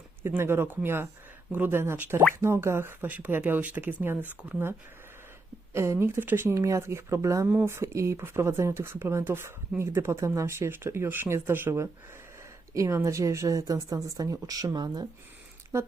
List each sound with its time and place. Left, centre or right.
0.2 s speech: right
5.7 s speech: right
6.5 s a woman's voice: right
12.7 s a woman's voice: right